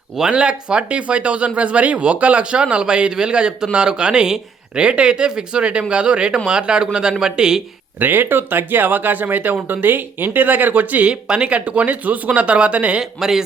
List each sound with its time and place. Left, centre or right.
0.2 s speech: centre
7.9 s speech: right
11.1 s speech: centre
13.0 s speech: centre